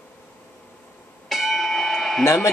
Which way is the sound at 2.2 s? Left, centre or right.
Left.